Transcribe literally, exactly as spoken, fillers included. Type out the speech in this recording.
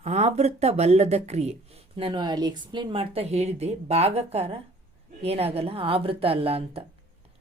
ಆವೃತವಲ್ಲದ ಕ್ರಿಯೆ. ನಾನು ಅಲ್ಲಿ ಎಕ್ಸ್ಪ್ಲೇನ್ ಮಾಡ್ತಾ ಹೇಳಿದೆ, ಭಾಗಾಕಾರ ಏನಾಗಲ್ಲ, ಆವೃತ ಅಲ್ಲ ಅಂತ.